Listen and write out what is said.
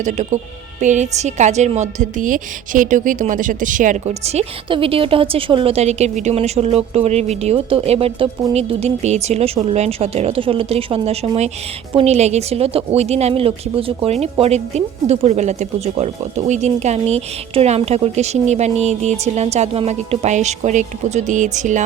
যতটুকু পেরেছি কাজের মধ্যে দিয়ে সেইটুকুই তোমাদের সাথে শেয়ার করছি। তো ভিডিওটা হচ্ছে 16 তারিখের ভিডিও, মানে 16 অক্টোবরের ভিডিও। তো এবার তো পুনি দুদিন পেয়েছিল, 16 অ্যান্ড 17। তো 16 তারিখ সন্ধ্যার সময় পুনি লেগেছিলো। তো ওই দিন আমি লক্ষ্মী পুজো করিনি, পরের দিন দুপুরবেলাতে পুজো করব। তো ওই দিনকে আমি একটু রাম ঠাকুরকে সিন্নি বানিয়ে দিয়েছিলাম, চাঁদ মামাকে একটু পায়েস করে একটু পুজো দিয়েছিলাম।